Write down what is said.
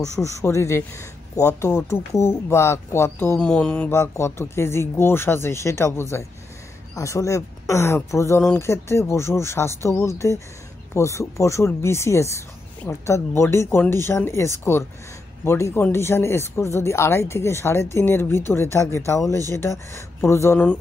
পশুর শরীরে কতটুকু বা কত মন বা কত কেজি গোশ আছে সেটা বোঝায়। আসলে প্রজনন ক্ষেত্রে পশুর স্বাস্থ্য বলতে পশুর বিসিএস অর্থাৎ body condition score, body condition score যদি 2.5 থেকে 3.5-এর ভিতরে থাকে তাহলে সেটা প্রজনন।